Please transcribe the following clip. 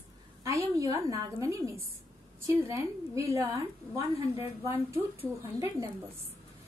I am your Nagamani Miss. Children, we learn 101 to 200 numbers.